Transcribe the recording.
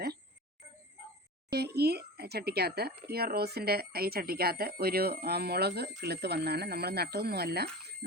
ഈ ചട്ടിക്കകത്ത്, ഈ റോസിന്റെ ഈ ചട്ടിക്കകത്ത് ഒരു മുളക് കിളുത്ത് വന്നാണ്. നമ്മൾ നട്ടതൊന്നുമല്ല.